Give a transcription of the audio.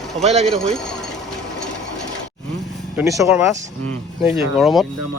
সবাই লাগে দেখোন। ধনী চকৰ মাছ নেকি গৰমত?